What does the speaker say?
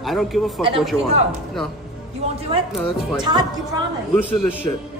I don't give a fuck what you want. No. You won't do it? No, that's fine. Todd, you promise. Loosen this shit.